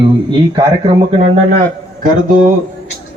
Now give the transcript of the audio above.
ಈ ಕಾರ್ಯಕ್ರಮಕ್ಕೆ ನನ್ನನ್ನು ಕರೆದು.